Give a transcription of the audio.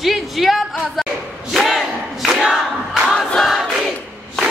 Jin jiyan azadî. Jin jiyan azadî.